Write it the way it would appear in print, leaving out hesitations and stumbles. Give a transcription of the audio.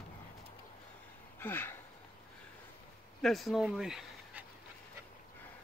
That's normally.